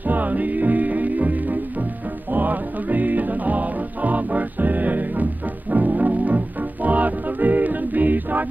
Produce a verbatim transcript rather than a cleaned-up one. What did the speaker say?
Sunny? What's the reason all the songbirds sing? Ooh, what's the reason bees start